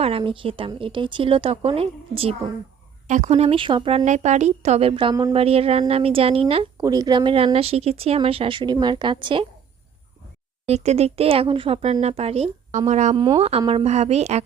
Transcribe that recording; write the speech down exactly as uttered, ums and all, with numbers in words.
আর আমি খেতাম। এটাই ছিল তখনের জীবন। এখন আমি সব রান্নাই পারি, তবে ব্রাহ্মণবাড়িয়ার রান্না আমি জানি না। কুড়িগ্রামের রান্না শিখেছি আমার শাশুড়ি মার কাছে। দেখতে দেখতে এখন সব রান্না পারি। আমার আম্মু, আমার ভাবি।